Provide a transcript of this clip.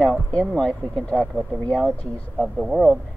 Now, in life, we can talk about the realities of the world.